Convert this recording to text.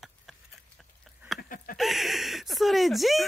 それ人